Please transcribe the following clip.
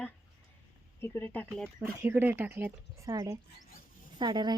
इकडे टाकल्यात, परत इकडे टाकल्यात साड्या. साड्या.